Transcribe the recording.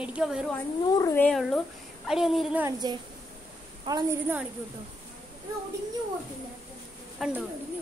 മേടിക്കുക, വെറും 500 രൂപയേ ഉള്ളൂ. അടി ഒന്ന് ഇരുന്ന് കാണിച്ചേ, അവളൊന്ന് ഇരുന്ന് കാണിക്കും കേട്ടോ. ഇത് ഒടിഞ്ഞു പോകത്തില്ല. കണ്ടോ?